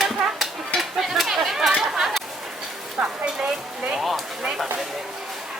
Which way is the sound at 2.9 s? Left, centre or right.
Right.